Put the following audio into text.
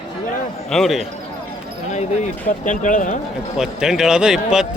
ಹ್ಞೂ ರೀ. ಅಣ್ಣ, ಇದು 28 ಹೇಳದ. 28 ಹೇಳೋದು, 20.